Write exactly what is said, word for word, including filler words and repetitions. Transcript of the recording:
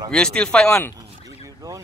We'll still fight one. If you don't.